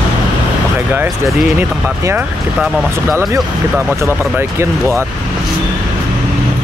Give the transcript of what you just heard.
Oke guys, jadi ini tempatnya. Kita mau masuk dalam yuk. Kita mau coba perbaikin buat.